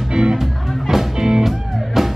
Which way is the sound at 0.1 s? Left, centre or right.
Right.